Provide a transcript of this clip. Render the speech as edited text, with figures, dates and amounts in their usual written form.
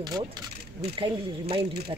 Vote. We kindly remind you that